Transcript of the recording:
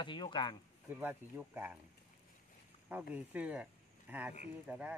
สิอยู่กลาง คิดว่าสิอยู่กลาง เฮาก็สิซื้อ 54 ก็ได้